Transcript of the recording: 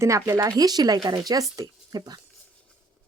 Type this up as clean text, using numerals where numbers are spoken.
आपल्याला ही शिलाई करायची असते. हे पहा.